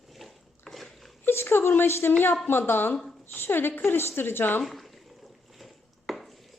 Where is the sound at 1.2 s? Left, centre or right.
Left.